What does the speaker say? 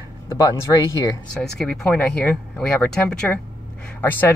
The button's right here, so it's gonna be pointing at here, and we have our temperature, our